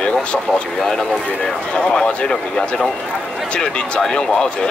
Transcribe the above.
讲速度像遐，咱讲真的啦，包括这个物件，这拢这个人才，你拢外口找。